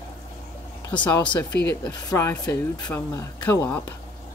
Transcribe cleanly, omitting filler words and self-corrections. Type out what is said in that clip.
Plus I also feed it the fry food from Co-op.